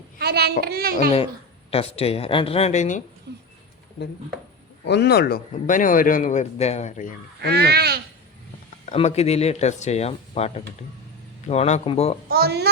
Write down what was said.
ഒന്ന് ടെസ്റ്റ് ചെയ്യാം. രണ്ടെണ്ണം ഉണ്ട് ഇനി, ഒന്നുള്ളൂ. ഇവന് ഓരോന്ന് വെറുതെ അറിയാണ്. ഒന്ന് നമുക്കിതിൽ ടെസ്റ്റ് ചെയ്യാം. പാട്ടൊക്കെ ഇട്ട് ഓണാക്കുമ്പോൾ.